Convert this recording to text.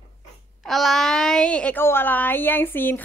อะไร XO อะไร แย่งซีน